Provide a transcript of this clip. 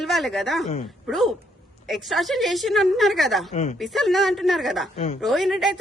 తెలవాలి కదా. ఇప్పుడు ఎక్స్ట్రాషన్ చేసిండు అంటున్నారు కదా, పిస్తల్ ఉన్నది అంటున్నారు కదా, రోహిన్ రెడ్డి.